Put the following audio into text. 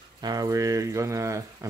We're gonna